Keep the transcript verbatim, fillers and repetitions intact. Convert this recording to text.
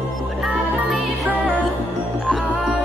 But I don't need help.